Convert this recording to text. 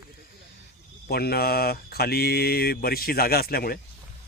पण खाली बरीचशी जागा असल्यामुळे.